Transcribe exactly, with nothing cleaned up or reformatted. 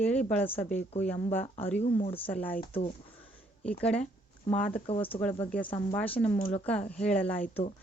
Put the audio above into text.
ಕೇಳಿ ಬಳಸಬೇಕು ಎಂಬ ಅರಿವು ಮೂಡಿಸಲಾಯಿತು. ಈ ಕಡೆ ಮಾದಕ ವಸ್ತುಗಳ ಬಗ್ಗೆ ಸಂಭಾಷಣೆ ಮೂಲಕ ಹೇಳಲಾಯಿತು.